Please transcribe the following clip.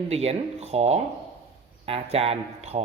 เหรียญของ อาจารย์ท